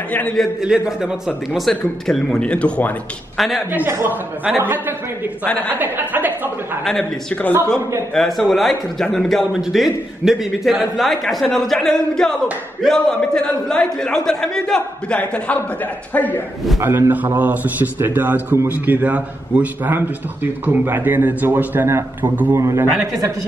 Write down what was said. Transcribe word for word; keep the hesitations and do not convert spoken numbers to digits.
يعني اليد اليد واحدة ما تصدق، مصيركم تكلموني أنتم اخوانك. أنا إبليس. يا شيخ وخر بس. أنا إبليس. حتى انت ما يمديك تصدق. أنا اتحداك اتحداك تصدق الحال. أنا إبليس. شكرا لكم. آه سووا like، رجعنا المقالب من جديد، نبي مئتين ألف like عشان رجعنا للمقالب. يلا مئتين ألف like للعودة الحميدة، بداية الحرب بدات. هيا على انه خلاص وش استعدادكم وش كذا وش فهمت وش تخطيطكم، بعدين إذا تزوجت أنا توقفون ولا لا؟ على كسر.